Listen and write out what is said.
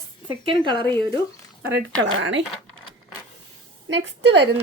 Second colour ഈ ഒരു red കളറാണ്. നെക്സ്റ്റ് വരുന്ന